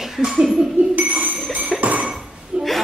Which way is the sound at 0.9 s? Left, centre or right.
Right.